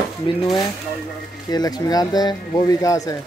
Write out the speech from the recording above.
मिन्नू है, ये लक्ष्मीकांत है, वो विकास है।